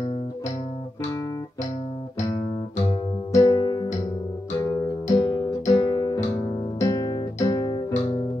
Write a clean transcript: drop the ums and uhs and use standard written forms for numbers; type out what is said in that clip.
(no speech)